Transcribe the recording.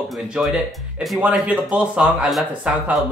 Hope you enjoyed it. If you want to hear the full song, I left a SoundCloud